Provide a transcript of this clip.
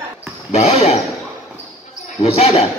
Bahoya. Lozada.